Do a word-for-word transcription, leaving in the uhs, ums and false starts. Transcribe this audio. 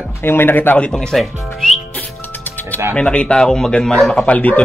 Yung may nakita ko ditong isa eh. May nakita akong magan makapal dito.